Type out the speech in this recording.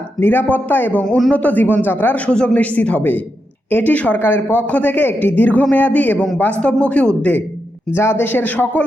নিরাপত্তা এবং উন্নত জীবনযাত্রার সুযোগ নিশ্চিত হবে। এটি সরকারের পক্ষ থেকে একটি দীর্ঘমেয়াদী এবং বাস্তবমুখী উদ্যোগ, যা দেশের সকল